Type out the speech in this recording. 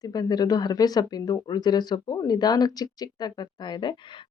ಬಂದಿರೋದು ಹರವೆ ಸೊಪ್ಪಿಂದು. ಉಳಿದಿರೋ ಸೊಪ್ಪು ನಿಧಾನಕ್ಕೆ ಚಿಕ್ಕ ಚಿಕ್ಕದಾಗಿ ಬರ್ತಾ ಇದೆ.